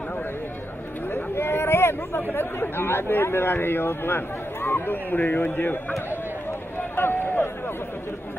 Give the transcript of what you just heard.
Nemera Rayon mwana, ndi umureyo njyewe.